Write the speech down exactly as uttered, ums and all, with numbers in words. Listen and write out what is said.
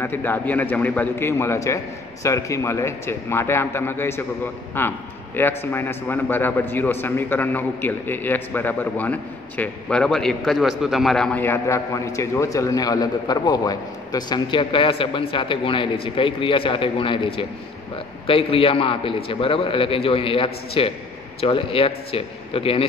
એનાથી ડાબી અને જમણી બાજુ કેવી મળે છે? સરખી મળે છે. માટે આમ તમે કહી શકો કે આમ x minus one બરાબર જીરો સમીકરણનો ઉકેલ એ એક્સ બરાબર વન છે, બરાબર? એક જ વસ્તુ તમારે આમાં યાદ રાખવાની છે, જો ચલને અલગ કરવો હોય તો સંખ્યા કયા સંબંધ સાથે ગુણાયેલી છે, કઈ ક્રિયા સાથે ગુણાયેલી છે, કઈ ક્રિયામાં આપેલી છે, બરાબર? એટલે કે જો અહીંયા એક્સ છે, ચલ એક્સ છે, તો કે એની